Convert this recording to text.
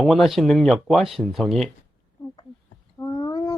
영원하신 능력과 신성이. 영원하신.